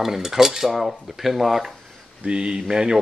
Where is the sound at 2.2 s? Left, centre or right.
Right.